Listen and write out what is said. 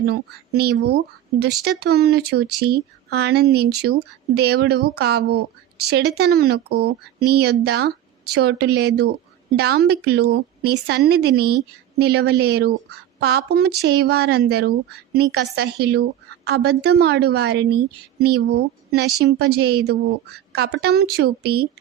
నీవు దుష్టత్వమును చూచి ఆనందించు దేవుడవు కావు. చెడుతనమునకు నీ యొద్ద చోటు లేదు. డాంబికులు నీ సన్నిధిని నిలవలేరు. పాపము చేయువారందరూ నీకసహ్యులు. అబద్ధమాడు వారిని నీవు నశింపజేయుదువు. కపటము చూపి.